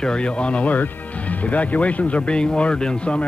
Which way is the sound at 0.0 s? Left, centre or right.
Centre.